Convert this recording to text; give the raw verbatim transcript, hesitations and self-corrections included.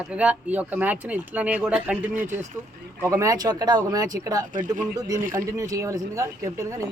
చక్కగా ఈ యొక్క మ్యాచ్ని ఇట్లనే కూడా కంటిన్యూ చేస్తూ, ఒక మ్యాచ్ అక్కడ, ఒక మ్యాచ్ ఇక్కడ పెట్టుకుంటూ దీన్ని కంటిన్యూ చేయవలసిందిగా కెప్టెన్గా నేను.